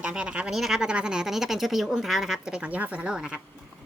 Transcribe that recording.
การแพทย์นะครับวันนี้นะครับเราจะมาเสนอตัวนี้จะเป็นชุดพยุงอุ้งเท้านะครับจะเป็นของยี่ห้อโฟทาโร่นะครับ